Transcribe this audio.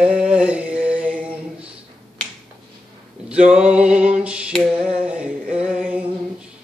Don't change.